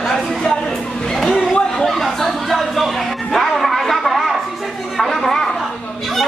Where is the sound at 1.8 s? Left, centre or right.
Centre.